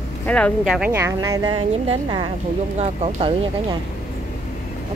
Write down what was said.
Hello, xin chào cả nhà. Hôm nay nhím đến là Phù Dung Cổ Tự nha cả nhà. Ở